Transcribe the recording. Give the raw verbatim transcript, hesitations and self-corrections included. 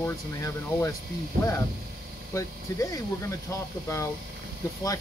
And they have an O S B web. But today we're gonna talk about deflection.